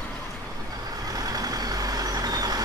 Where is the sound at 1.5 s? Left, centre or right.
Right.